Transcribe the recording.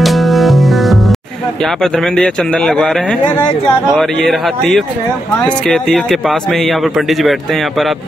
यहाँ पर धर्मेंद्र भैया चंदन लगवा रहे हैं और ये रहा तीर्थ। इसके तीर्थ के पास में ही यहाँ पर पंडित जी बैठते हैं। यहाँ पर आप।